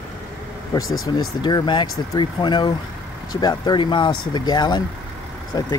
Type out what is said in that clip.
Of course, this one is the Duramax, the 3.0. It's about 30 miles to the gallon. Looks like they